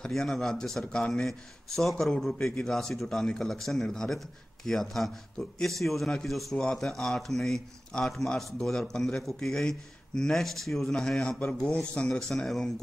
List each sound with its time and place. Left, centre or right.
0.0 s a man's voice: centre
12.1 s a man's voice: centre